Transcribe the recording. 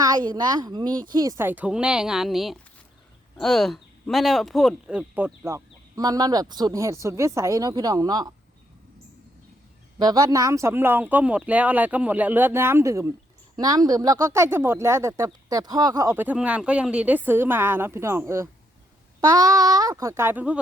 อีกนะ มีขี้ใส่ถุงแน่งานนี้ เออ ไม่ได้พูดปดหรอก มันแบบสุดเหตุสุดวิสัยเนาะพี่น้องเนาะ แบบว่าน้ำสำรองก็หมดแล้วอะไรก็หมดแล้วเหลือน้ำดื่ม น้ำดื่มเราก็ใกล้จะหมดแล้ว แต่พ่อเขาออกไปทำงานก็ยังดีได้ซื้อมาเนาะพี่น้องเออ ป้าดขอยกลายเป็นผู้